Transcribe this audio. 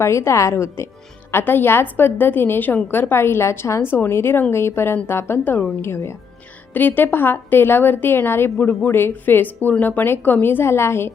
तयार होते. आता याच पद्धतीने शंकरपाळीला छान सोनेरी रंग येईपर्यंत आपण तळून घेऊया. तर इथे पहा, तेलावरती येणारे बुडबुडे फेस पूर्णपणे कमी झाला आहे.